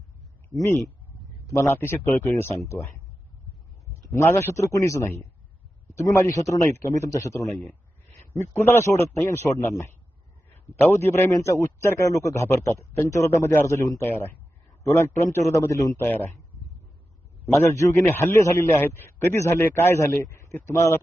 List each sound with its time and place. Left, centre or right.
1.5 s speech: left
2.3 s a man's voice: left
4.1 s a man's voice: left
6.1 s a man's voice: left
14.1 s a man's voice: left
16.0 s speech: left
17.7 s a man's voice: left